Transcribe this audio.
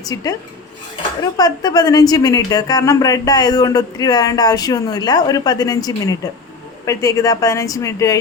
വെച്ചിട്ട് ഒരു 10-15 മിനിറ്റ്, കാരണം ബ്രെഡ് ആയതുകൊണ്ട് ഒത്തിരി വേണ്ട ആവശ്യമൊന്നുമില്ല. ഒരു 15 മിനിറ്റ്. അപ്പോഴത്തേക്ക് ഇതാ 15 മിനിറ്റ്.